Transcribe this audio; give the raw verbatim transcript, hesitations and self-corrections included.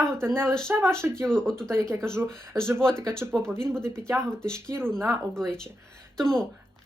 Не лише ваше тіло, отут, як я кажу, животика чи попу, він буде підтягувати шкіру на обличчі. Тому.